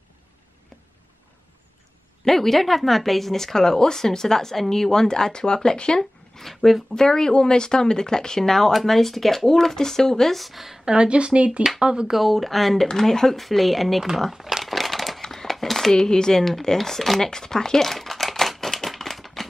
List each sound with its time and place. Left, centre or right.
2.2 s speech: centre; by 5.9 s left
5.9 s zipper: centre
6.5 s speech: centre
7.0 s speech: left
10.3 s speech: centre
10.9 s speech: right
11.8 s speech: right
12.1 s speech: centre
13.4 s speech: centre
14.3 s crumpling: centre
14.6 s crushing: centre
15.5 s speech: centre
17.2 s speech: centre
17.8 s crumpling: centre